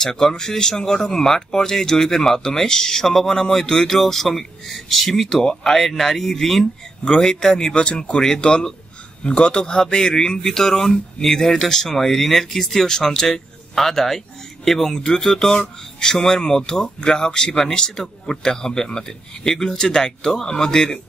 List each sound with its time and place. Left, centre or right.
0.0 s speech: centre
4.0 s speech: centre
5.4 s speech: left
5.7 s speech: centre
7.7 s speech: left; by 15.0 s centre
15.0 s speech: left